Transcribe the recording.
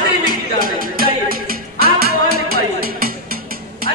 लिखी जा रही है। जाइए आप वहां लिखवाइए।